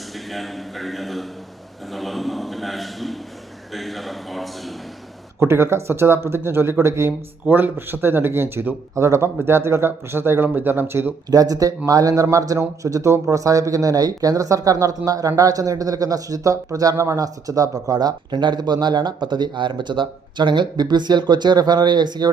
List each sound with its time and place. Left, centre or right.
0.3 s a man's voice: centre
5.4 s speech: right
11.3 s speech: right